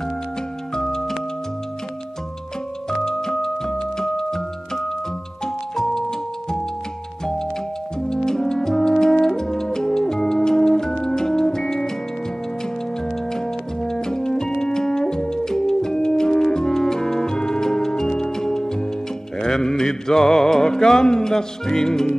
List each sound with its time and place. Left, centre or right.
2.9 s music: centre
8.0 s brass instrument: left
11.0 s music: left
13.3 s music: centre